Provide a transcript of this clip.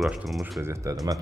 Quraşdırılmış vəziyyətdədir.